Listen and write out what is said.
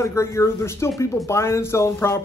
A great year. There's still people buying and selling property.